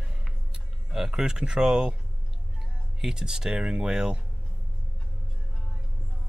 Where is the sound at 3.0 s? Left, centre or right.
Centre.